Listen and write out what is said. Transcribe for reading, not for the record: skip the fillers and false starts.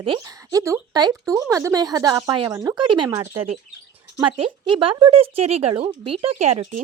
ಇದು ಟೈಪ್ 2 ಮಧುಮೇಹದ ಅಪಾಯವನ್ನು ಕಡಿಮೆ ಮಾಡ್ತದೆ. ಮತ್ತು ಈ ಬಾರ್ಬಡೋಸ್ ಚೆರಿಗಳು ಬೀಟಾ ಕ್ಯಾರೋಟಿನ್.